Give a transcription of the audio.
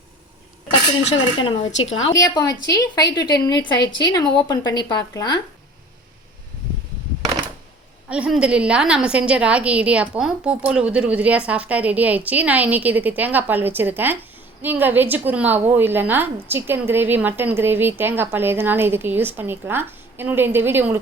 10 நிமிஷம் வரைக்கும் நம்ம வச்சுக்கலாம். இடியாப்பம் வச்சு 5 to 10 minutes ஆயிடுச்சு. நம்ம ஓப்பன் பண்ணி பார்க்கலாம். அல்ஹம்துலில்லாஹ், நம்ம செஞ்ச ராகி இடியாப்பம் பூ போல் உதிரி உதிரியாக சாஃப்டாக ரெடி ஆயிடுச்சு. நான் இன்றைக்கி இதுக்கு தேங்காய் பால் வச்சுருக்கேன். நீங்கள் வெஜ் குருமாவோ இல்லைனா chicken gravy, mutton gravy, தேங்காய் பால் எதுனாலும் இதுக்கு யூஸ் பண்ணிக்கலாம். என்னுடைய இந்த வீடியோ உங்களுக்கு